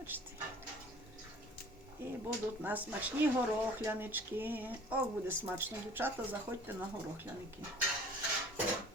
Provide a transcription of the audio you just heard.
Бачите? І будуть у нас смачні горохлянички. Ох, буде смачно, дівчата, заходьте на горохляники.